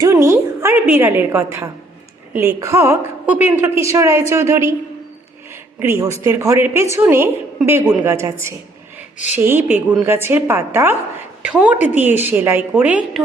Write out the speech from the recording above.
টুনি আর বিড়ালের কথা। লেখক উপেন্দ্রকিশোর রায়চৌধুরী। গৃহস্থের ঘরের পেছনে বেগুন গাছ আছে। সেই বেগুন গাছের পাতা ঠোঁট দিয়ে সেলাই করে।